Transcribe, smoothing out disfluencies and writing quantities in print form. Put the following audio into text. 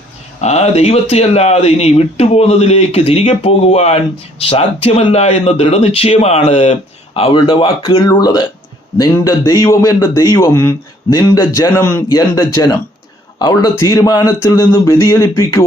ആ ദൈവത്തെ അല്ലാതെ ഇനി വിട്ടുപോകുന്നതിലേക്ക് തിരികെ പോകുവാൻ സാധ്യമല്ല എന്ന ദൃഢനിശ്ചയമാണ് അവളുടെ വാക്കുകളിലുള്ളത്. നിന്റെ ദൈവം എന്റെ ദൈവം, നിന്റെ ജനം എന്റെ ജനം. അവളുടെ തീരുമാനത്തിൽ നിന്നും വ്യതിചലിപ്പിക്കുവാൻ.